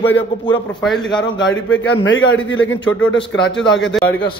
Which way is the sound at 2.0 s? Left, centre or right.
Left.